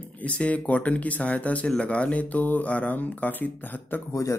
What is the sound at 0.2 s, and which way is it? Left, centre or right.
Speech, centre.